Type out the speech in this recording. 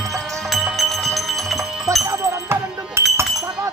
தக்காதோர் அந்த ரெண்டும் சபா.